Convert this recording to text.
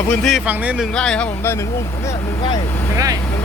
พื้นที่ฝั่งนี้1 ไร่ครับผมได้1 อุ้มเนี่ย1 ไร่ 1 ไร่